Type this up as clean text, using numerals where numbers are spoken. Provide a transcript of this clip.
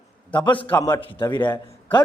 தபஸ் காமாட்சி தவிர.